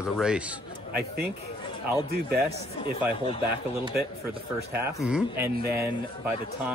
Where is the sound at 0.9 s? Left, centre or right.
Right.